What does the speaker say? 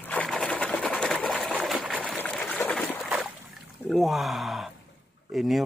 Wah, ini.